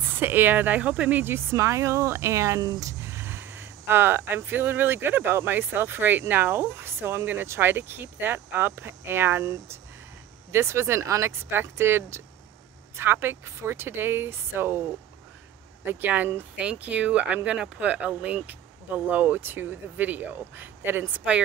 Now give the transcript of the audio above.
And I hope it made you smile, and I'm feeling really good about myself right now. So I'm going to try to keep that up. And this was an unexpected topic for today. So again, thank you. I'm going to put a link below to the video that inspired.